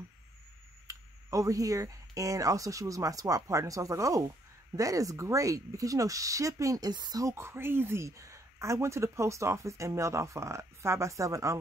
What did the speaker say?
over here, and also she was my swap partner. So I was like, oh, that is great, because you know, shipping is so crazy. I went to the post office and mailed off a 5x7